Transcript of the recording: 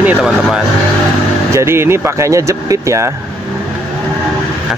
Ini teman-teman. Jadi ini pakainya jepit ya.